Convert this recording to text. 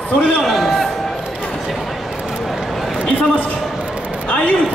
それでは参ります。勇ましく歩む。